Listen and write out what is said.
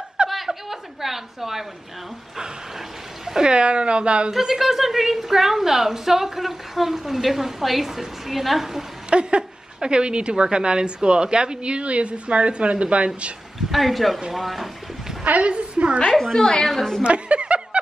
But it wasn't brown, so I wouldn't know. Okay, I don't know if that was... Because it goes underneath the ground, though, so it could have come from different places, you know? Okay, we need to work on that in school. Gabby usually is the smartest one of the bunch. I joke a lot. I was the smartest one. I still am the smartest one.